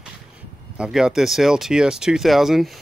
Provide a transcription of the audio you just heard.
I've got this LTS 2000.